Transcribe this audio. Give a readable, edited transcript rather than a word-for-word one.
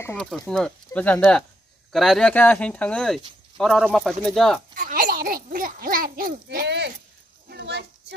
Bajanda. Karai riya khe hing thangwi. Oro oro ma phai phinai ja.